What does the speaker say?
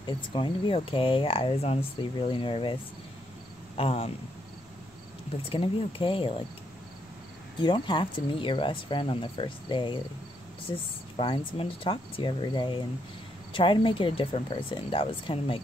It's going to be okay. I was honestly really nervous. But it's going to be okay. Like, you don't have to meet your best friend on the first day. Just find someone to talk to every day and try to make it a different person. That was kind of my